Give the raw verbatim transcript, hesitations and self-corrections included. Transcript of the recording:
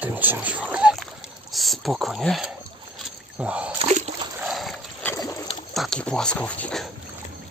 Tym czymś w ogóle. Spoko, nie? O. Taki płaskownik.